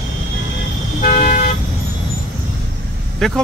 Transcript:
देखो।